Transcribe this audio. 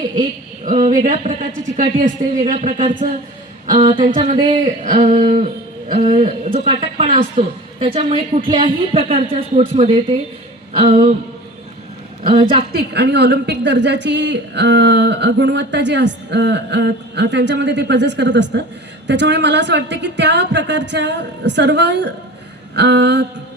एक वेगळ्या प्रकारची चिकाटी असते, वेगळ्या प्रकारचं त्यांच्यामध्ये जो काटकपणा असतो, त्याच्यामुळे कुठल्याही प्रकारच्या स्पोर्ट्समध्ये ते जागतिक आणि ऑलिम्पिक दर्जाची गुणवत्ता जी त्यांच्यामध्ये ते पजेस करत असतात. त्याच्यामुळे मला असं वाटतं की त्या प्रकारच्या सर्व